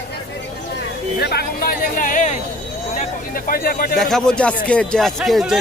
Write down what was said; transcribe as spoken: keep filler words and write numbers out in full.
দেখাবো যে আজকে যে আজকে যে।